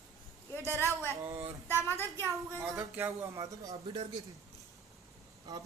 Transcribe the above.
ये डरा हुआ है। और माधव क्या हुआ? माधव क्या हुआ? माधव आप भी डर गए थे? आप।